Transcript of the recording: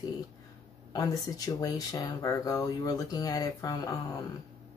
On the situation, Virgo. You were looking at it from